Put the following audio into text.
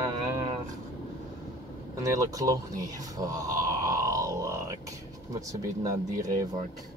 Een hele kolonie. Fuck. Ik moet ze bieden naar die rijvak.